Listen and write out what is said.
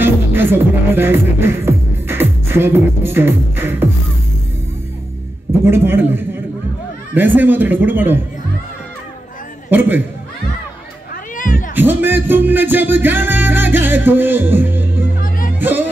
നല്ല സപ്പോർട്ടാണ് dance. Stop stop. അപ്പൊ കൂടെ പാടല്ലേ? ഡാൻസ് ചെയ്യാൻ മാത്രമല്ല, കൂടെ പാടോ? ഉറപ്പ്? हमें तुमने जब गाना लगाए तो।